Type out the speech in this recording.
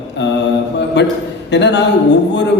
but என்னன்னா ஒவ்வொரு